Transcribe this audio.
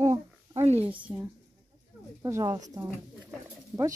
О, Олеся. Пожалуйста. Бачите?